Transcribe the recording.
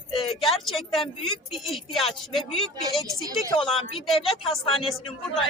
Gerçekten büyük bir ihtiyaç ve büyük bir eksiklik olan bir devlet hastanesinin burada.